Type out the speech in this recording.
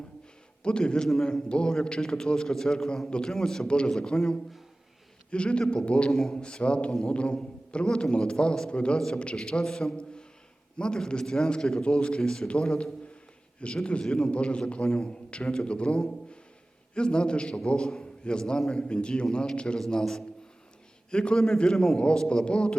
Бути вірними Богу, як вчить католицька церква, дотримуватися Божих законів і жити по-Божому, свято, мудро, перебувати в молитвах, сповідатися, причащатися, мати християнський католицький світогляд і жити згідно Божих законів, чинити добро і знати, що Бог є з нами, Він діє в нас через нас. І коли ми віримо в Господа Бога, то